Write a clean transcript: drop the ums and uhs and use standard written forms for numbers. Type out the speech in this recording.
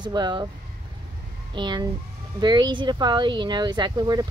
As well. And very easy to follow. You know exactly where to